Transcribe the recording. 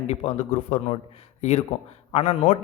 கண்டிப்பாக வந்து group 4 note இருக்கும். ஆனால்.